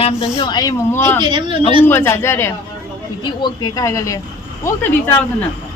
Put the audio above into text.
ꯃꯌꯥꯝꯗꯁꯨ ꯑꯩ ꯃꯣꯃꯣ ꯑꯍꯨꯝꯒ ꯆꯥꯖꯔꯦ꯫ ꯍꯧꯖꯤꯛꯇꯤ ꯑꯣꯛꯇꯦ ꯀꯥꯏ ꯍꯥꯏꯒꯠꯂꯦ꯫ ꯑꯣꯛꯇꯗꯤ ꯆꯥꯎꯗꯅ꯫